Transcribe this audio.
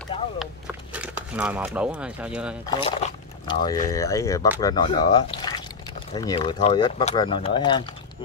Nồi một đủ hay sao chưa chú? Nồi ấy thì bắt lên nồi nữa. Thấy nhiều thì thôi, ít bắt lên nồi nữa ha.